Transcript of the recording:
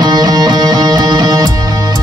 (no speech)